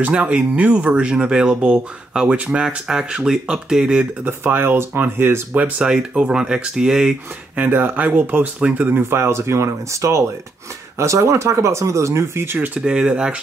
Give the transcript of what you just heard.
There's now a new version available, which Max actually updated the files on his website over on XDA, and I will post a link to the new files if you want to install it. So I want to talk about some of those new features today that actually